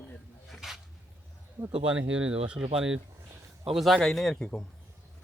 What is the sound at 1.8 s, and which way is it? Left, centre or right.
Speech, centre.